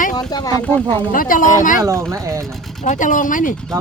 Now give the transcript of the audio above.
ทำพูดพอ เราจะลองไหม น่าลองนะแอนอะ เราจะลองไหมนี่